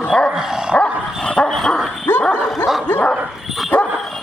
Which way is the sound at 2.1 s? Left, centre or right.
Left.